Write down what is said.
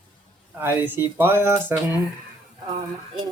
அரிசி பாயாசம். ஆமாம்.